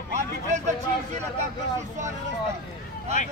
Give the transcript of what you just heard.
Arbitrez de 5 zile, te-am căzut soarele ăsta.